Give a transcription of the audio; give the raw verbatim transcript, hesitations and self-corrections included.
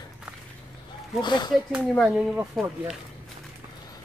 Не обращайте внимания, у него фобия.